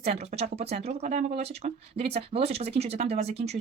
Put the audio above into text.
Центру. Спочатку по центру викладаємо волосечко. Дивіться, волосечко закінчується там, де у вас закінчується.